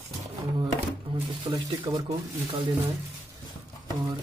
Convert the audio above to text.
और हमें इस प्लास्टिक कवर को निकाल देना है। और।